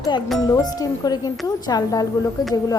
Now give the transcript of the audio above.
একদম লো স্টিম করে কিন্তু চাল ডালগুলোকে যেগুলো